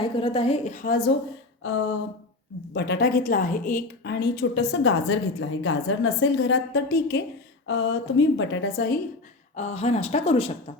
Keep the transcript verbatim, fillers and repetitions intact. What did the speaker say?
काय करत आहे, हा जो बटाटा घेतला आहे एक आणि छोटंसं गाजर घेतलं आहे. गाजर नसेल घरात तर ठीक आहे, तुम्ही बटाट्याचाही हा नाश्ता करू शकता.